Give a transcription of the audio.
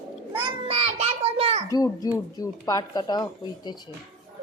Jute jute jute, পাট কাটা হইতেছে।